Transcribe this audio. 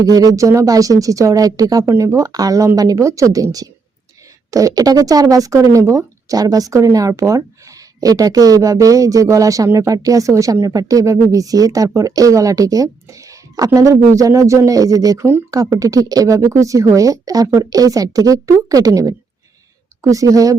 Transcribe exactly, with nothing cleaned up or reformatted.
ঘেরের জন্য বাইশ ইঞ্চি চওড়া একটি কাপড় নেব আর লম্বা নেব চোদ্দ ইঞ্চি। তো এটাকে চার বাস করে নেব। চার বাস করে নেওয়ার পর এটাকে এইভাবে যে গলার সামনের পাটটি আছে ওই সামনের পাটটি এভাবে বিছিয়ে তারপর এই গলাটিকে আপনাদের বোঝানোর জন্য এই যে দেখুন কাপড়টি ঠিক এভাবে কুচি হয়ে তারপর এই সাইড থেকে একটু কেটে নেবেন কুচি হয়ে।